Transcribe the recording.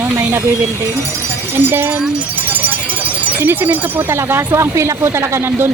May nagwi-welding. And then, sinisimento po talaga. So, ang pila po talaga nandun.